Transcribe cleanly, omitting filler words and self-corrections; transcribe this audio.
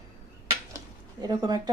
এরকম একটা।